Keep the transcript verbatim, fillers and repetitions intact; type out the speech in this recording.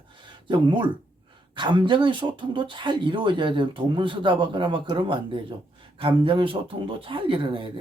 즉 물, 감정의 소통도 잘 이루어져야 돼요. 동문서답하거나 막 그러면 안 되죠. 감정의 소통도 잘 일어나야 돼요.